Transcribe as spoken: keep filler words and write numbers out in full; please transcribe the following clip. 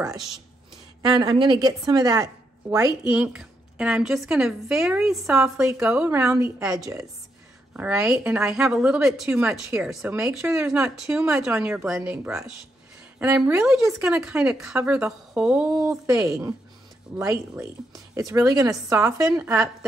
Brush. And I'm gonna get some of that white ink and I'm just gonna very softly go around the edges. All right, and I have a little bit too much here, so make sure there's not too much on your blending brush. And I'm really just gonna kind of cover the whole thing lightly. It's really gonna soften up the